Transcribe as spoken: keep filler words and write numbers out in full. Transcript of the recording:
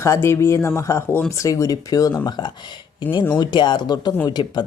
മഹാദേവിയെ നമഃ. ഓം ശ്രീ ഗുരുഭ്യോ നമഃ. ഇനി നൂറ്റി ആറ് തൊട്ട് നൂറ്റി പത്ത്.